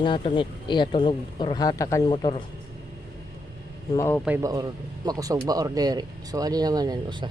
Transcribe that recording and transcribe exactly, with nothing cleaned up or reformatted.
Naton it iya tunog or hatakan motor. Maupay ba or makusog ba or dere. So adi naman yan usa.